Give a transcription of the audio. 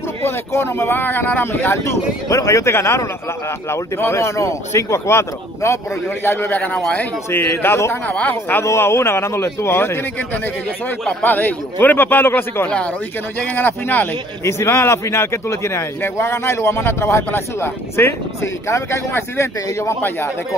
Grupo de cono me van a ganar a mí, al duro. Bueno, ellos te ganaron la última vez. No. 5-4. No, pero yo ya le había ganado a ellos. Sí, ellos están abajo. Está 2-1 ganándole tú a ellos. Tienen que entender que yo soy el papá de ellos. ¿Tú eres el papá de los clasicones? Claro, y que no lleguen a las finales. Y si van a la final, ¿qué tú le tienes a ellos? Les voy a ganar y los voy a mandar a trabajar para la ciudad. ¿Sí? Sí, cada vez que hay un accidente, ellos van para allá. De